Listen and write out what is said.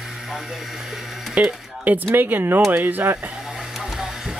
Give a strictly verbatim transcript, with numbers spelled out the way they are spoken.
It, it's making noise. I...